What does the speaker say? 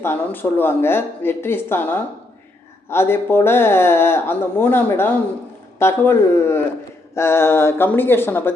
ஸ்தானம்னு சொல்லுவாங்க, வெற்றி ஸ்தானம். அதே போல் அந்த மூணாம் இடம் தகவல் கம்யூனிகேஷனை பற்றி.